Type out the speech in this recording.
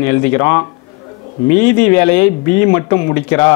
எழுதிக்கிறோம். மீதி வேலையை பி மட்டும் முடிக்கிறார்.